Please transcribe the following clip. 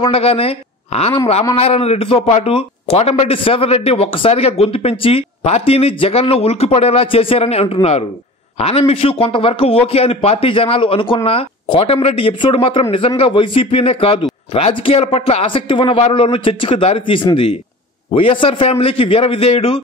ఉండగానే ఆనం రామనారాయణ రెడ్డితో పాటు కోటంరెడ్డి శ్రీధర్ రెడ్డి ఒక్కసారిగా గొంతు పెంచి పార్టీని జగన్ను ఉలిక్కిపడేలా చేశారని అంటున్నారు. ఆనం ఇష్యూ కొంతవరకు ఓకే అని పార్టీ జనాలు అనుకున్నా కోటంరెడ్డి ఎపిసోడ్ మాత్రం నిజంగా వైసీపీనే కాదు, రాజకీయాల పట్ల ఆసక్తి ఉన్న వారిలోనూ చర్చకు దారితీసింది. వైఎస్ఆర్ ఫ్యామిలీకి వీర విధేయుడు,